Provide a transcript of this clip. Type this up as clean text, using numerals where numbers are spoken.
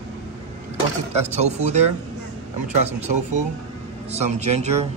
What's it? That's tofu there. I'm going to try some tofu, some ginger.